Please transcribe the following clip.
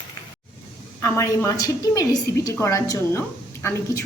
আমার এই মাছের ডিমের রেসিপিটি করার জন্য আমি কিছু